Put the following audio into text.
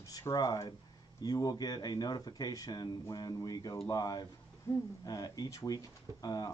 Subscribe, you will get a notification when we go live each week.